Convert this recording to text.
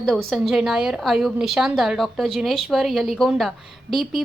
Sanjay Nair, Ayub Nishandar, doctor Jineshwar Yaligonda, DP.